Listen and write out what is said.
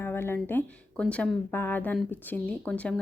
రావాలంటే కొంచెం బాధ అనిపించింది కొంచెం.